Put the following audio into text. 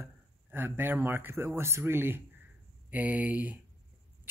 bear market, it was really a